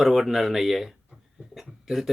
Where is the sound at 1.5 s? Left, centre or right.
Centre.